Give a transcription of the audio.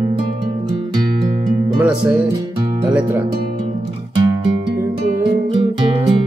No me la sé la letra.